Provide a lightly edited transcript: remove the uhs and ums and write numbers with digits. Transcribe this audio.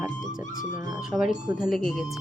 হাঁটতে চাচ্ছিল না, সবারই ক্ষুধা লেগে গেছে।